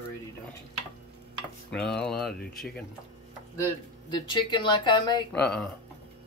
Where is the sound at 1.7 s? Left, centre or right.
Centre.